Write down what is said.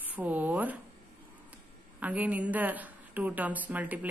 4. Again இந்த two terms multiply.